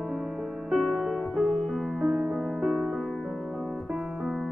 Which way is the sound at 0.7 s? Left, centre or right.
Centre.